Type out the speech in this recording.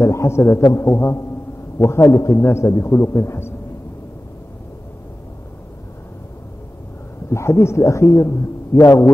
الحسنة تمحها وخالق الناس بخلق حسن. الحديث الأخير: يا.